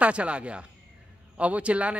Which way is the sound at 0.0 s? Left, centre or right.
Right.